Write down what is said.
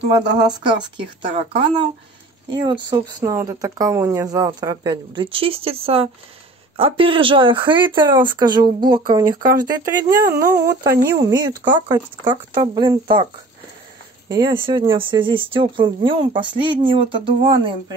Мадагаскарских тараканов. И вот, собственно, вот эта колония завтра опять будет чиститься. Опережая хейтеров, скажу, уборка у них каждые 3 дня, но вот они умеют какать как-то, блин, так. Я сегодня в связи с теплым днем последние вот одуваны им.